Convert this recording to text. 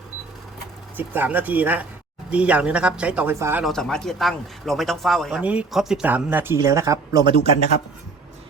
13 นาทีนะ ดีอย่างหนึ่งนะครับ ใช้เตาไฟฟ้าเราสามารถที่จะตั้งเราไม่ต้องเฝ้าตอนนี้ครบ 13 นาทีแล้วนะครับ เรามาดูกันนะครับ